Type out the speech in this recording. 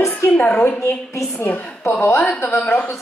Польські народні пісні. Powołany w nowym roku.